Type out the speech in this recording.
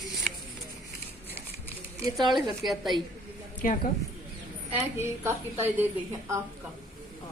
ये 40 रुपया ताई। क्या का? ऐ की काकी ताई दे गई है आपका।